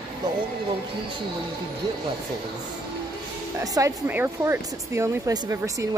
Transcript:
The only location where you could get Wetzel's. Aside from airports, it's the only place I've ever seen